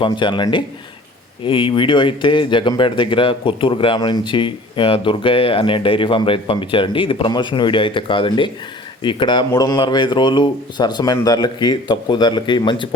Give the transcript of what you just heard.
Form channel అండి. ఈ video అయితే జగ్గంపేట దగ్గర కొత్తూరు గ్రామం నుంచి దుర్గయ్య అనే డైరీ ఫామ్ రైతు పంపించారండి. ఇది ప్రమోషన్ వీడియో అయితే కాదండి. ఇక్కడ 365 రోజులు సరసమైన ధరలకి, తక్కువ ధరలకి మంచి